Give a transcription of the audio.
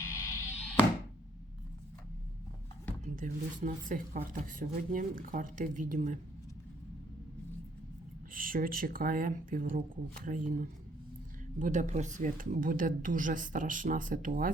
Дивлюсь на цих картах сьогодні карти відьми. Що чекає півроку Україну? Буде просвіт, буде дуже страшна ситуація.